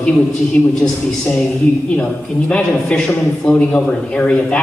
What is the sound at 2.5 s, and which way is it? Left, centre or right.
A man's voice, centre.